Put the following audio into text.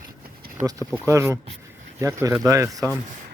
Просто покажу, як виглядає сам.